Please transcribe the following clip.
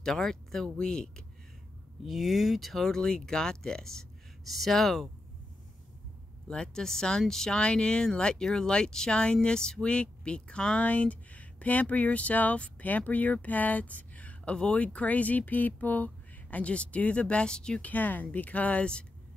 Start the week. You totally got this. So let the sun shine in. Let your light shine this week. Be kind. Pamper yourself. Pamper your pets. Avoid crazy people. And just do the best you can, because